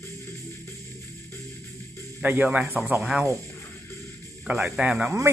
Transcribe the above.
ได้เยอะไหม2256ก็หลายแต้มนะไม่